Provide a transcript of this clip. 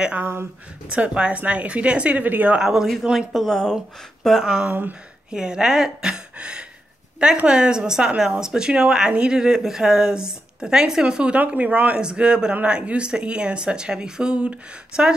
Took last night. If you didn't see the video, I will leave the link below. But yeah, that cleanse was something else. But you know what? I needed it because the Thanksgiving food, don't get me wrong, is good, but I'm not used to eating such heavy food. So I